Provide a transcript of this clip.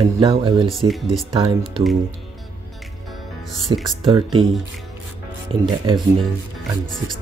And now I will set this time to 6:30 in the evening and 6.